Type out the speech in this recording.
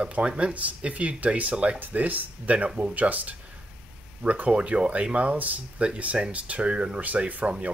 Appointments. If you deselect this, then it will just record your emails that you send to and receive from your